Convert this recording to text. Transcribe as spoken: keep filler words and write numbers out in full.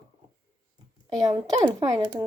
A ja mam ten, fajny, ten.